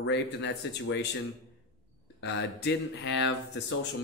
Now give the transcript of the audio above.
Raped in that situation didn't have the social